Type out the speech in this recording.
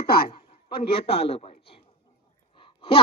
आहे, पण घेता आलं पाहिजे. हे.